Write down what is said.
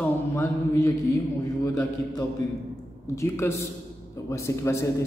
Mais um vídeo aqui, hoje eu vou dar aqui top dicas. Vai ser que vai ser.